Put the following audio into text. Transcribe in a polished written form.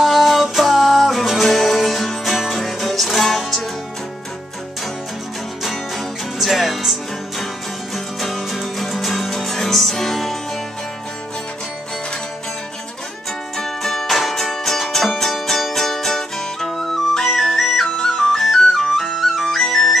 Far, far away, where there's laughter and dancing and singing.